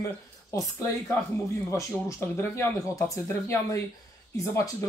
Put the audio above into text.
O sklejkach, mówimy właśnie o rusztach drewnianych, o tacy drewnianej. I zobaczcie,